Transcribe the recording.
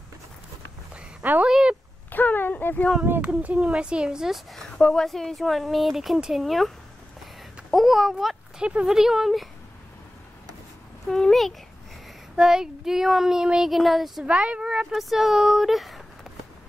I want you to comment if you want me to continue my series, or what series you want me to continue, or what type of video you want me to make. Like, do you want me to make another Survivor episode?